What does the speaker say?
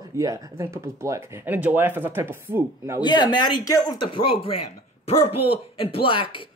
Yeah, I think purple's black. And a giraffe is a type of fruit. Now, yeah, Maddie, get with the program. Purple and black.